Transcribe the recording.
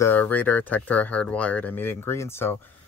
The radar detector I hardwired, I made it green, so